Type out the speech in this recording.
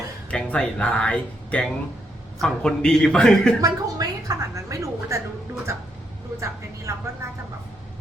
แก๊งใส่ร้าย แก๊งฝั่งคนดีบ้าง มันคงไม่ขนาดนั้นไม่รู้แต่ดูจากอันนี้เราก็น่าจะแบบ